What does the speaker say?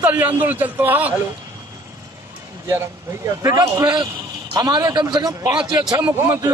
ये आंदोलन चलता रहा। विगत में हमारे कम से कम 5 या 6 मुख्यमंत्री।